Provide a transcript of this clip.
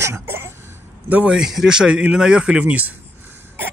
Давай, решай, или наверх, или вниз.